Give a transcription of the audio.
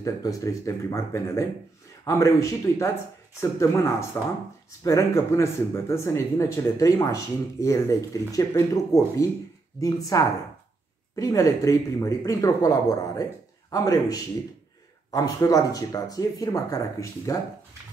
Toți trei suntem primari PNL. Am reușit, uitați, săptămâna asta, sperăm că până sâmbătă să ne vină cele trei mașini electrice pentru copii din țară. Primele trei primării, printr-o colaborare, am reușit, am scos la licitație, firma care a câștigat.